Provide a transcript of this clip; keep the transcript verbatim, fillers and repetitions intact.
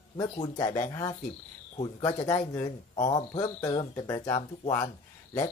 เมื่อคุณจ่ายแบงค์ห้าสิบคุณก็จะได้เงินออมเพิ่มเติมเป็นประจำทุกวัน และ